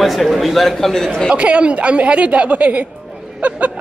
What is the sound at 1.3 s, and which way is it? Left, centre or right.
Speech, right.